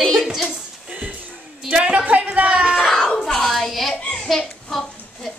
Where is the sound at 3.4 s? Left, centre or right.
Centre.